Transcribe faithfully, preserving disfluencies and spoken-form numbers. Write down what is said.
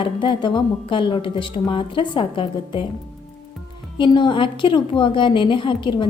ಅರ್ಧ ಅಥವಾ ಮುಕ್ಕಾಲು ಲೋಟದಷ್ಟು ಮಾತ್ರ ಸಾಕಾಗುತ್ತೆ. ಇನ್ನು ಅಕ್ಕಿ ರುಬ್ಬುವಾಗ ನೆನೆ ಹಾಕಿರುವ.